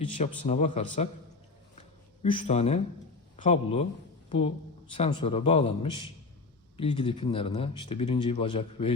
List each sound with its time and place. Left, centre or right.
0.2 s a man's voice: centre
2.2 s a man's voice: centre